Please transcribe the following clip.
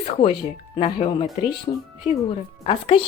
Схожі на геометричні фігури. А скажіть,